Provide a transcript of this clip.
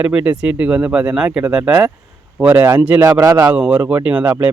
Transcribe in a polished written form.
Feet சீட்டுக்கு வந்து பார்த்திங்கன்னா கிட்டத்தட்ட ஒரு 5 லேபராவது ஆகும் ஒரு கோட்டிங் வந்து அப்ளை.